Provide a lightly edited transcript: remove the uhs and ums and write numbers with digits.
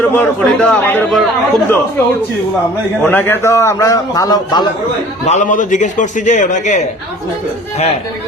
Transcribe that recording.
উপর, উনি তো আমাদের উপর ক্ষুব্ধ। ওনাকে তো আমরা ভালো ভালো ভালো মতো জিজ্ঞেস করছি যে ওনাকে, হ্যাঁ।